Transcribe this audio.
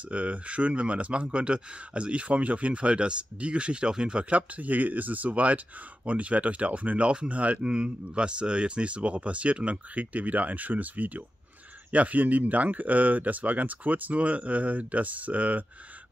Schön, wenn man das machen könnte. Also ich freue mich auf jeden Fall, dass die Geschichte auf jeden Fall klappt. Hier ist es soweit und ich werde euch da auf den Laufen halten, was jetzt nächste Woche passiert, und dann kriegt ihr wieder ein schönes Video. Ja, vielen lieben Dank. Das war ganz kurz nur, das